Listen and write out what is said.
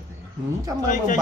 Cảm ơn.